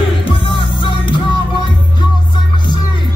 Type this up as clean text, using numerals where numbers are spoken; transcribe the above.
When I say Conway, y'all say machine.